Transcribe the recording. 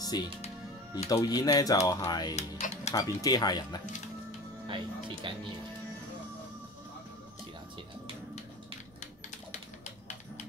而導演呢就係下邊機械人啊。係切緊嘢，切下切下。